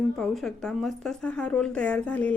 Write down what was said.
तुम्ही पाहू शकता, मस्त असा हा रोल तयार झालेला.